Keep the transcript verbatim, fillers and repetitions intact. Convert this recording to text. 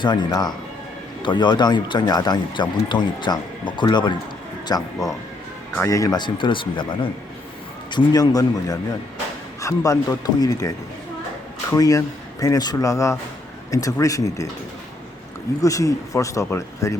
이나 또 여당 입장, 야당 입장, 문통 입장, 뭐 글로벌 입장, 뭐 다 얘기를 말씀 드렸습니다만은 중요한 건 뭐냐면 한반도 통일이 돼야 돼요. Korean Peninsula가 integration이 돼야 돼요. 이것이 first of all very.